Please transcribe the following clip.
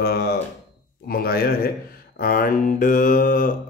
मंगाया है। एंड।